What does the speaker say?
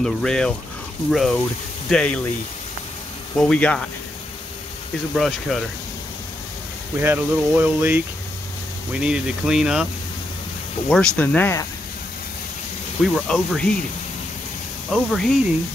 The Railroad Daily. What we got is a brushcutter. We had a little oil leak we needed to clean up, but worse than that, we were overheating. Overheating.